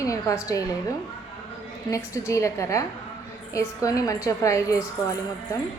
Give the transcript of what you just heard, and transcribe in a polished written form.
నేను ఫస్ట్ వేయలేదు. నెక్స్ట్ జీలకర్ర వేసుకొని మంచిగా ఫ్రై చేసుకోవాలి మొత్తం.